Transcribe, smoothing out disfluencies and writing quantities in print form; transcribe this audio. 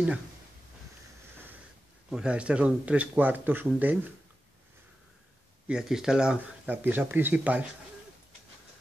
O sea, estas son 3 cuartos, un den. Y aquí está la pieza principal.